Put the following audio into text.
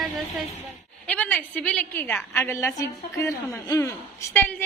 एबार ना एसे बेलेग केकआ, आगोलना जि गिदिर खामोन। स्टाइल।